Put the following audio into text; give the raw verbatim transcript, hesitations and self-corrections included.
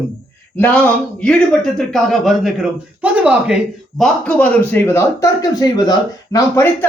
நாம் ஈடுபட்டதற்காக வருந்துகிறோம். பொதுவாக வாக்குவாதம் செய்வதால், தர்க்கம் செய்வதால் நாம் படித்த.